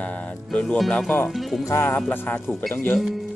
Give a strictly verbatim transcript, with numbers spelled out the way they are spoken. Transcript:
โดยรวมแล้วก็คุ้มค่าครับราคาถูกไปต้องเยอะ